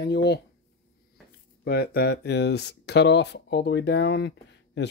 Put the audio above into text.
Manual, but that is cut off all the way down. Is